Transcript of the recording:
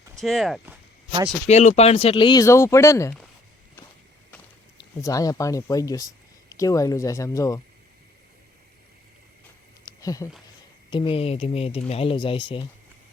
છે. હાશી, પેલું પાણી છે એટલે એ જવું પડે ને. જો અહીંયા પાણી પડી ગયું છે, કેવું આવેલું જાય છે આમ જો, ધીમે ધીમે ધીમે હાલ્યું જાય છે.